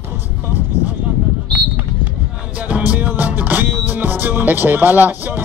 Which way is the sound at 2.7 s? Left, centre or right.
Centre.